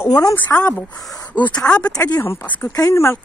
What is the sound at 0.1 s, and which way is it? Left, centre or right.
Speech, left.